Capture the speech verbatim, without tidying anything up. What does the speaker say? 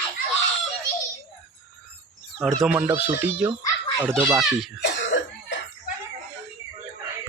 અડધો મંડપ છૂટી ગયો, અડધો બાકી છે.